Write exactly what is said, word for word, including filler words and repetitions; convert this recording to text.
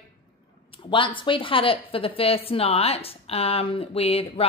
Once we'd had it for the first night um, with